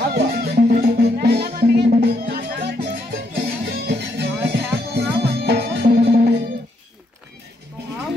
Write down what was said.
Agua.